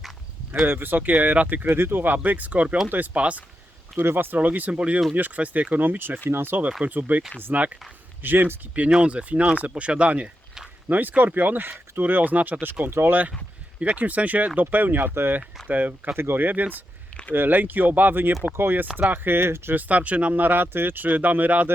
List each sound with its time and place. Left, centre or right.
0.7 s speech: right
1.6 s speech: right
3.2 s speech: right
3.9 s speech: right
4.4 s speech: right
4.7 s speech: centre
5.1 s speech: right
6.8 s speech: right
8.9 s speech: right
15.6 s speech: right
16.1 s speech: right
16.4 s speech: right
19.7 s speech: right